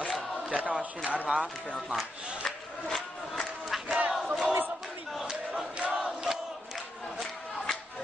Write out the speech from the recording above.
23/4/2012. صورني صورني.